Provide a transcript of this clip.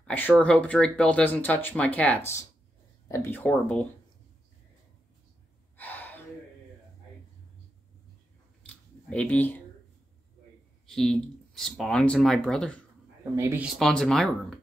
I sure hope Drake Bell doesn't touch my cats. That'd be horrible. Maybe he spawns in my brother's room. Or maybe he spawns in my room.